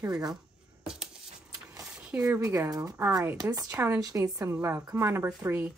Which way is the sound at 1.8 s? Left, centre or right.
Centre.